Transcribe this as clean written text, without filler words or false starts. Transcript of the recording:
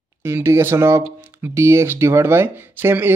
Integration of dx divide by same.